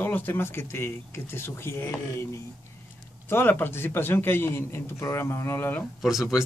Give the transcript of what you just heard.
Todos los temas que te sugieren y toda la participación que hay en tu programa, ¿no, Lalo? Por supuesto.